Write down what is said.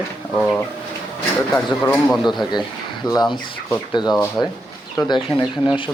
ও কার্যক্রম বন্ধ থাকে, লাঞ্চ করতে যাওয়া হয়। তো দেখেন এখানে আসলে।